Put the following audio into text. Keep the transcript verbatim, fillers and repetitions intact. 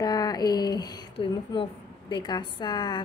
Eh, estuvimos como de casa.